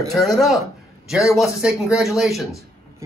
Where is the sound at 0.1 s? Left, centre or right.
Centre.